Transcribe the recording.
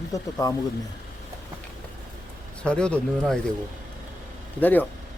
이것도 다 먹었네. 사료도 넣어놔야 되고. 기다려.